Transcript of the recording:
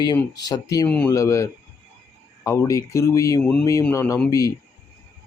சத்தியமும் உள்ளவர். அவருடைய கிருபையும் உண்மையும் நான் நம்பி.